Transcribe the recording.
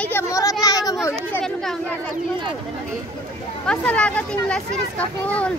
मरद लागेको म। बेलुका। कस्तो लाग्यो तिमीलाई शिरीषको फुल?